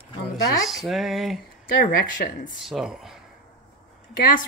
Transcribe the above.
On the back, say? Directions. So, gas